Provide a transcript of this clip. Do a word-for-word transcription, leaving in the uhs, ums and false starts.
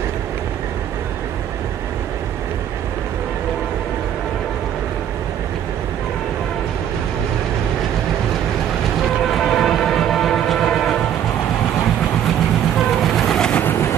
(no speech)